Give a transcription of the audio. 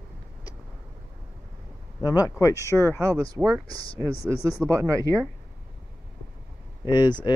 Now, I'm not quite sure how this works. Is this the button right here? Is